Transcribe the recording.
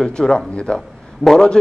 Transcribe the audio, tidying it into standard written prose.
줄 압니다. 멀어져.